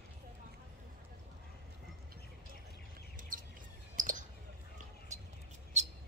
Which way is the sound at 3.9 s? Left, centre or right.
Right.